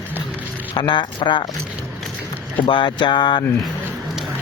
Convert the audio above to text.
คณะพระ ครูบาอาจารย์